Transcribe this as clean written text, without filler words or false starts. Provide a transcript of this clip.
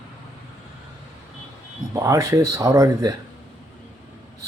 ಭಾಷೆ ಸಾವಿರಾರಿದೆ.